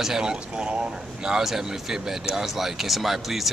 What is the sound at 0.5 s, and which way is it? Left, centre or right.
Speech, right.